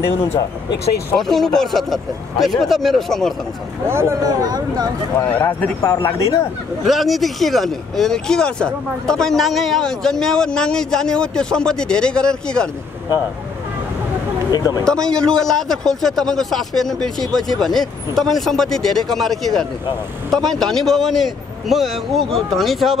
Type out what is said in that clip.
हुनुहुन्छ। 100 हटाउनु पर्छ त, त्यसमा त मेरो समर्थन छ। राजनीतिक पावर लाग्दैन? राजनीति के गर्ने, के गर्छ? तपाईँ नाङ्गै जन्मिया हो, नाङ्गै जाने हो, त्यो सम्पत्ति धेरै गरेर के गर्ने? एकदमै। तपाईँ यो लुगा लाएर खोल्छ, तपाईँको सास फेर्न बिर्सिएपछि भने तपाईँले सम्पत्ति धेरै कमाएर के गर्ने? तपाईँ धनी भयो भने म ऊ धनी छ।